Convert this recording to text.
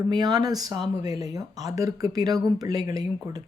அருமையான சாமுவேலையும் அதற்கு பிறகும் பிள்ளைகளையும் கொடுத்தார்.